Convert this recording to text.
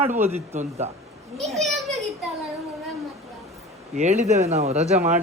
ಮಾಡ್ಬೋದಿತ್ತು ಅಂತ. ನೀವು ಹೇಳ್ಬೇಕಿತ್ತಲ್ಲ ನಮ್ಮ ಮ್ಯಾಮ್ ಹತ್ರ. ಹೇಳಿದ್ದೇವೆ ನಾವು ರಜಾ.